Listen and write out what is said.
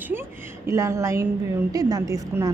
ఇలా లైన్ ఉంటే దాన్ని తీసుకున్నాను.